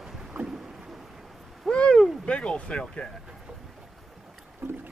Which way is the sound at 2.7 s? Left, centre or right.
Centre.